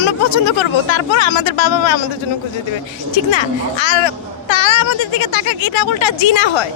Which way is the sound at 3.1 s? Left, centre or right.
Left.